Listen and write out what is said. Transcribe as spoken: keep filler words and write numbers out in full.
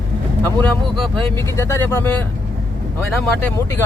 અમુક અમુક ભાઈ મીકીને જતા રહ્યા, પણ અમે હવે એના માટે મોટી ગાડી.